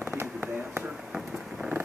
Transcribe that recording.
He's a dancer.